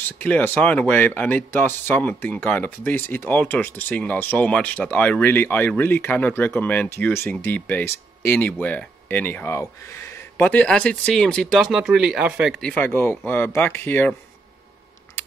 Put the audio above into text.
Clear sine wave, and it does something kind of this. It alters the signal so much that I really cannot recommend using DBase anywhere anyhow. But as it seems, it does not really affect. If I go back here,